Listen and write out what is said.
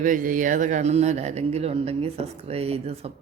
ചെയ്യാതെ കാണുന്നവരാരെങ്കിലും ഉണ്ടെങ്കിൽ സബ്സ്ക്രൈബ് ചെയ്ത്.